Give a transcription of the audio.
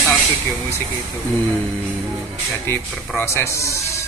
Studio musik itu. Jadi berproses.